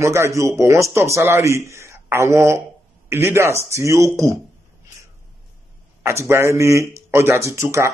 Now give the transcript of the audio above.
Mọ́gàjì o, but wọ́n stop salary àwọn leaders tí ó kù. Àtìgbà yẹn ni ọjà ti túká.